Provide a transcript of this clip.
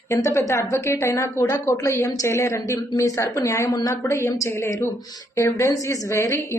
ఎంత పెద్ద అడ్వకేట్ అయినా కూడా కోర్టులో ఏం చేయలేరండి. మీ తరపు న్యాయం ఉన్నా కూడా ఏం చేయలేరు. Evidence is very.